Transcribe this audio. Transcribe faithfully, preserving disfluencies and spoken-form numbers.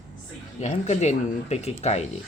อย่าให้มันกระเด็นไปไกลๆดิ